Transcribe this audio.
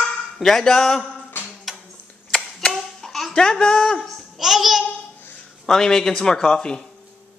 Dada. Dada. Mommy making some more coffee.